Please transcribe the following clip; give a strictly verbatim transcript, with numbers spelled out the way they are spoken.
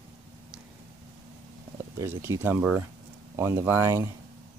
There's a cucumber on the vine.